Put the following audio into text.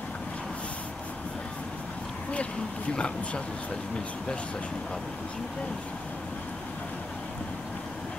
Nie mamy czasu, słuchać w miejscu, weź coś mi.